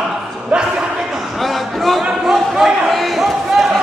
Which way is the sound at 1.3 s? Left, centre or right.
Centre.